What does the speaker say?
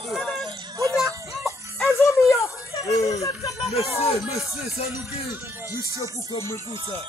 Kounya, e zonbi yo. Mesye, mesye, sa nou gen? Nou cho pou kò mwen konsa.